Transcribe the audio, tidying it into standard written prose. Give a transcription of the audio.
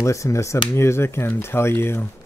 Listen to some music and tell you.